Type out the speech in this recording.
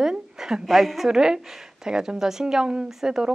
말투를 제가 좀 더 신경 쓰도록.